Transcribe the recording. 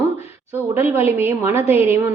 So உடல் வலிமையும் மனதைரியமும்.